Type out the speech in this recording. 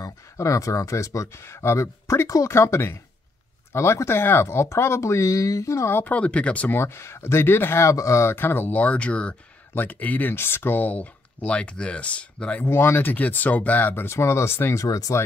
I don't know if they're on Facebook, but pretty cool company. I like what they have. I'll probably, you know, I'll probably pick up some more. They did have a kind of a larger, like 8-inch skull like this that I wanted to get so bad, but it's one of those things where it's like,